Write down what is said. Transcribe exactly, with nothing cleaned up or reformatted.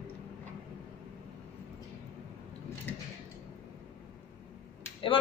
এবার।